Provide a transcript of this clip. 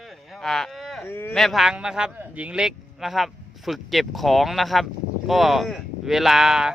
แม่พังนะครับ หญิงเล็กนะครับ ฝึกเก็บของนะครับ ก็เวลา